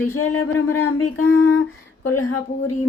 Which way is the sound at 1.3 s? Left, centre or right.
Left.